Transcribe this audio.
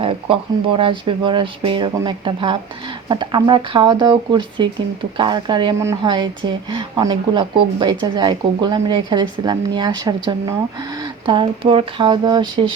কখন বর আসবে বর আসবে এরকম একটা ভাব। বাট আমরা খাওয়া দাওয়া করছি, কিন্তু কার কার এমন হয় যে অনেকগুলা কোক বাইচা যায়, কোকগুলো আমি রেখে দিয়েছিলাম নিয়ে আসার জন্য। তারপর খাওয়া দাওয়া শেষ।